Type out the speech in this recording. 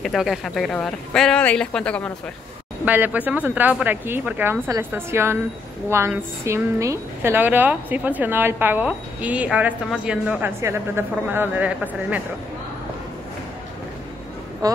Que tengo que dejar de grabar. Pero de ahí les cuento cómo nos fue. Vale, pues hemos entrado por aquí porque vamos a la estación Wangsimni. Se logró, sí funcionó el pago. Y ahora estamos yendo hacia la plataforma donde debe pasar el metro.